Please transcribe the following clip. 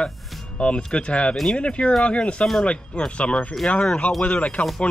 It's good to have. And even if you're out here in the summer, like, or summer, if you're out here in hot weather like California,